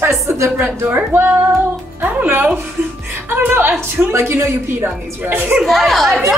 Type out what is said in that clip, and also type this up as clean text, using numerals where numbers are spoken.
Of the front door? Well, I don't know. I don't know, actually. Like, you know you peed on these, right? Well, I